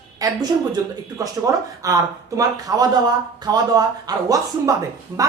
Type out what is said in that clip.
Admission পর্যন্ত একটু কষ্ট করো, আর তোমার খাওয়া দাওয়া আর ওয়াশরুম বাদে।